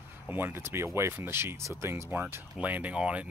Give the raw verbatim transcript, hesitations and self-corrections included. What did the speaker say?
I wanted it to be away from the sheet so things weren't landing on it.